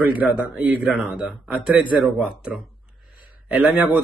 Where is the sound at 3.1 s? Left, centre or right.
Right.